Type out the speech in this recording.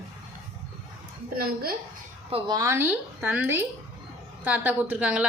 இப்போ நமக்கு இப்போ வாணி, தந்தை, தாத்தா கொடுத்துருக்காங்களா?